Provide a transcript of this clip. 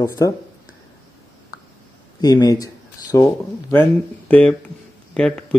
Of the image. So when they get